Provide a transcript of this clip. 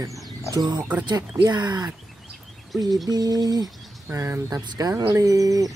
Joker cek, lihat. Widih, mantap sekali.